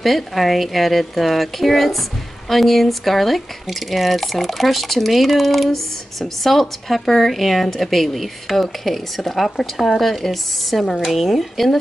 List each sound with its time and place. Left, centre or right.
0.0 s speech: centre